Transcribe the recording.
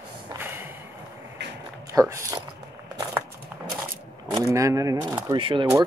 Hearse. Only $9.99. I'm pretty sure they work.